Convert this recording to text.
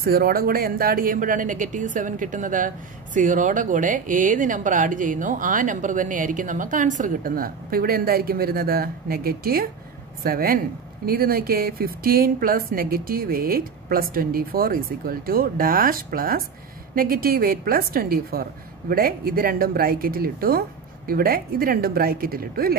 സീറോയുടെ കൂടെ എന്ത് ആഡ് ചെയ്യുമ്പോഴാണ് -7 കിട്ടുന്നത്? സീറോയുടെ കൂടെ ഏത് നമ്പർ ആഡ് ചെയ്യുന്നോ ആ നമ്പർ തന്നെയായിരിക്കും നമുക്ക് ആൻസർ കിട്ടുന്നത്. അപ്പോൾ ഇവിടെ എന്തായിരിക്കും വരുന്നത്? -7. ഇനി ഇത് നോക്കിയേ, 15 plus -8 plus 24 is equal to dash plus -8 plus 24. ഇവിടെ ഇത് രണ്ടും ബ്രാക്കറ്റിലിട്ടു, ഇവിടെ ഇത് രണ്ടും ബ്രാക്കറ്റിലിട്ടു, ഇല്ലേ?